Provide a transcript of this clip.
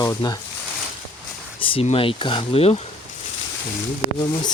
Одна сімейка глив. Ми дивимося.